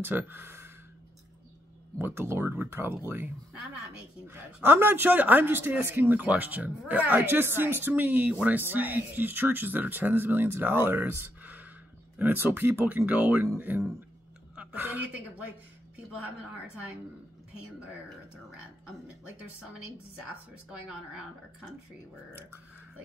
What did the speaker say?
To what the Lord would probably. I'm not making judgments. I'm not judging. I'm just asking the question. Right, it just seems to me when I see these churches that are tens of millions of dollars, and it's so people can go and. But then you think of like people having a hard time paying their rent. Like there's so many disasters going on around our country where like.